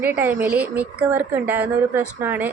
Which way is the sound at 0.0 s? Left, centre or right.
Centre.